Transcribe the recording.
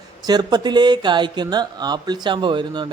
ചെറുപ്പത്തിലേ കായ്ക്കുന്ന ആപ്പിൾ ചാമ്പ വരുന്നുണ്ട്.